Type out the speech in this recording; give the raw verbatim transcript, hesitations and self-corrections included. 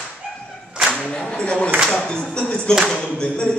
I don't think I want to stop this. Let this go for a little bit. Let it.